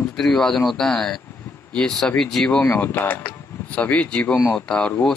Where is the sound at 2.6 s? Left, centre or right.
Left.